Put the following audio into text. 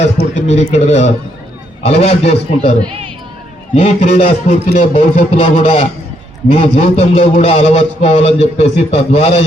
స్ఫూర్తి మీరు ఇక్కడ అలవాటు చేసుకుంటారు. ఈ క్రీడా స్ఫూర్తినే భవిష్యత్తులో కూడా మీ జీవితంలో కూడా అలవర్చుకోవాలని చెప్పేసి తద్వారా.